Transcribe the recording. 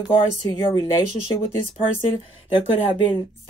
Regards to your relationship with this person, there could have been